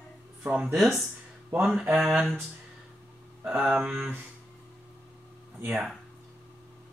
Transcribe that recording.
From this one, and yeah.